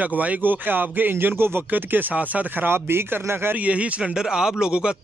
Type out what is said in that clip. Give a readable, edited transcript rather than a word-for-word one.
अगुवाई को आपके इंजन को वक्त के साथ साथ ख़राब भी करना है। यही सिलेंडर आप लोगों का।